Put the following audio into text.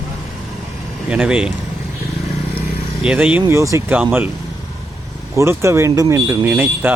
எனவே எதையும் யோசிக்காமல் கொடுக்க வேண்டும் என்று நினைத்தால்.